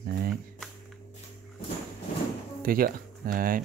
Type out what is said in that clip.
Đấy. Thấy chưa? Đấy.